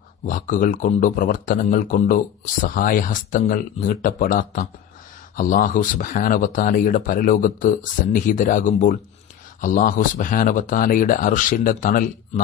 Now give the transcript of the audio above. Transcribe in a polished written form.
വാക്കുകൾ കൊണ്ടോ പ്രവർത്തനങ്ങൾ കൊണ്ടോ സഹായഹസ്തങ്ങൾ നീട്ടപ്പെടാത്ത അള്ളാഹു സുബ്ഹാനഹു വതആലയുടെ പരലോകത്ത് സന്നിഹിതരാകുമ്പോൾ അള്ളാഹു സുബ്ഹാനഹു വതആലയുടെ അർശിന്റെ തണൽ.